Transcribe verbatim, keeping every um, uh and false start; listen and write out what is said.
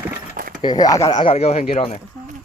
Here, here, I got I gotta go ahead and get on there.